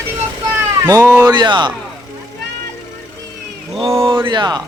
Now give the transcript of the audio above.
Morya Morya.